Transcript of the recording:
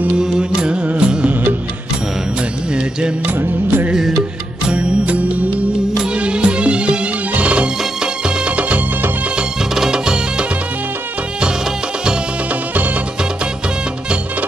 ഞാൻ അണഞ്ഞ ജന്മങ്ങൾ കണ്ടു.